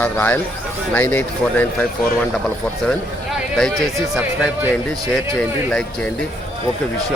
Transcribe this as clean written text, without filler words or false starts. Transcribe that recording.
Royal 9849541447. దయచేసి subscribe చేయండి, share చేయండి, లైక్ చేయండి. Okay, wish.